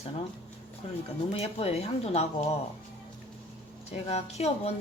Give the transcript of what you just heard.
그러니까 너무 예뻐요. 향도 나고. 제가 키워본.